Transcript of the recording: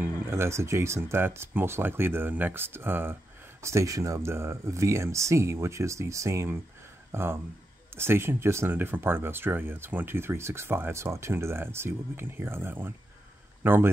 That's adjacent. That's most likely the next station of the VMC, which is the same station, just in a different part of Australia. It's 12365, so I'll tune to that and see what we can hear on that one. Normally